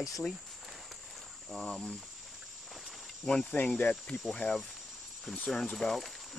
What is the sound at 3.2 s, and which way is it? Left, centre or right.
Cricket, centre.